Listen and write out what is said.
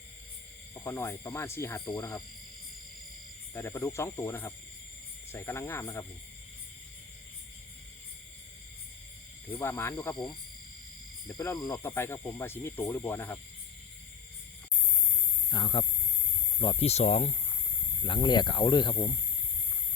ปลาคอหน่อยประมาณ4-5ตัวนะครับ แต่ได้ปลาดุก2ตัวนะครับ ใส่กำลังงามนะครับนี่ ถือว่าหมานอยู่ครับผม เดี๋ยวไปรอลุ้นรอบต่อไปครับผมว่าสิมีตัวหรือบ่นะครับ เอาครับ รอบที่สอง หลังแรกก็เอาเลยครับผม